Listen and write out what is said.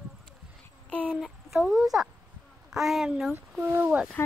And those, I have no clue what kind.